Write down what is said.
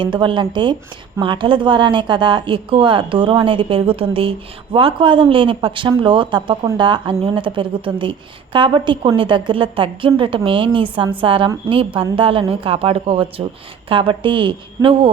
ఎందువల్లంటే మాటల ద్వారానే కదా ఎక్కువ దూరం అనేది పెరుగుతుంది. వాగ్వాదం లేని పక్షంలో తప్పకుండా అన్యోన్యత పెరుగుతుంది. కాబట్టి కొన్ని దగ్గరలో తగ్గి ఉండటమే నీ సంసారం, నీ బంధాలను కాపాడుకోవచ్చు. కాబట్టి నువ్వు.